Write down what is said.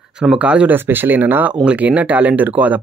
So நம்ம காலேஜோட special என்னென்னா, உங்களுக்கு என்ன டேலண்ட் இருக்கோ அதை.